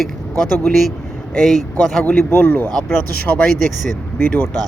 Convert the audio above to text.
কতগুলি এই কথাগুলি বলল, আপনারা তো সবাই দেখছেন ভিডিওটা।